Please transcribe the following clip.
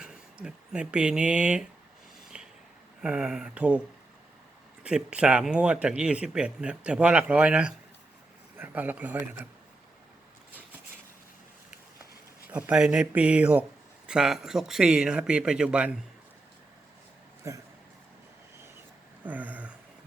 ในปีนี้ ถูก 13 งวดจาก 21 นะแต่พอหลักร้อยนะ พอหลักร้อยนะครับ ต่อไปในปี64นะครับปีปัจจุบัน